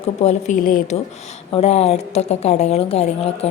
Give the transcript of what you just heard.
പോലെ ഫീൽ ചെയ്തു. അവിടെ അടുത്തൊക്കെ കടകളും കാര്യങ്ങളൊക്കെ.